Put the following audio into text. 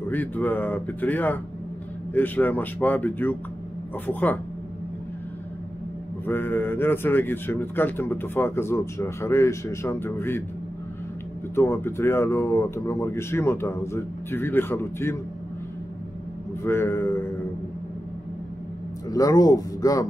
Weed והפטריה יש להם השפעה בדיוק הפוכה. ואני רוצה להגיד שאם נתקלתם בתופעה כזאת שאחרי שעישנתם weed פתאום הפטריה לא, אתם לא מרגישים אותה, זה טבעי לחלוטין, ולרוב גם.